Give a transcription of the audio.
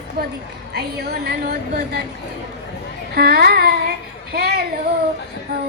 ಓದ್ಬೋದಿತ್ತು. ಅಯ್ಯೋ, ನಾನು ಓದ್ಬೋದಾಗಿತ್ತು. Hi, hello.